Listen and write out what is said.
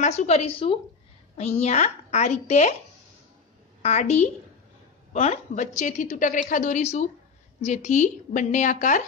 શું કરીશું? અહીંયા આ રીતે આડી પણ વચ્ચેથી તૂટક રેખા દોરીશું, જેથી બંને આકાર.